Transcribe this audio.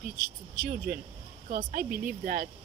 Speech to children, because I believe that.